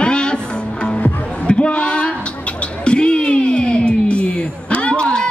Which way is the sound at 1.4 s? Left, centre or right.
Left.